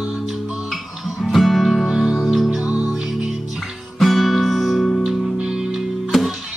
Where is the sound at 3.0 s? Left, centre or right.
Centre.